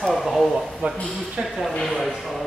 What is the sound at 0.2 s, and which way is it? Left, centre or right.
Speech, centre.